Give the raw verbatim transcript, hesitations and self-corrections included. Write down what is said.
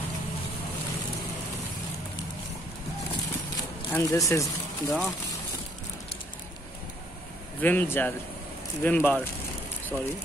And this is the Vim gel, Vim bar, sorry.